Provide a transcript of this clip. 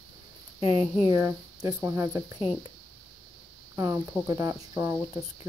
And here, this one has a pink polka dot straw with the